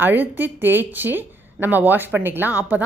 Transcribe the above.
அழுத்தி தேய்ச்சி நம்ம வாஷ் பண்ணிக்கலாம். அப்போ தான்.